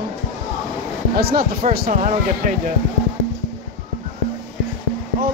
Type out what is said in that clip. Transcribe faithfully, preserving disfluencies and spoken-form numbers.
That's not the first time. I don't get paid yet.